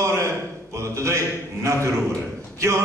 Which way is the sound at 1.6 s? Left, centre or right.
Right.